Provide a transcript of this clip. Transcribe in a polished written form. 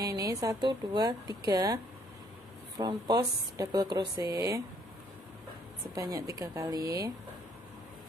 Ini 1, 2, 3 front post double crochet sebanyak 3 kali.